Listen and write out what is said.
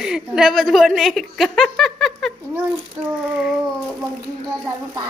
Dapat boneka. Ini untuk Bang Juda sama Kak.